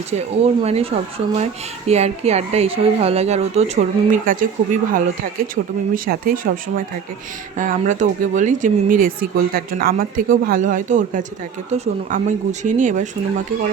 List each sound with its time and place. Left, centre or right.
0.1 s a woman's voice: right
7.5 s speech: right